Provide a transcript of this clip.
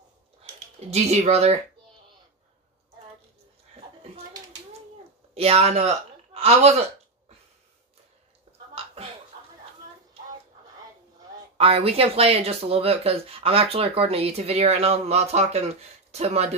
GG, brother. Yeah, I know. I wasn't. Alright, we can play in just a little bit because I'm actually recording a YouTube video right now. I'm not talking to my dude.